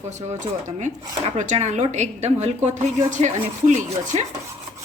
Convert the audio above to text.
છો, જો તમે, આપણો ચણા લોટ એકદમ હલકો થઈ ગયો છે અને ફૂલી ગયો છે.